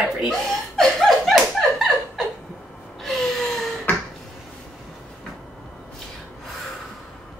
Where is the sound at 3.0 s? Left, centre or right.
Centre.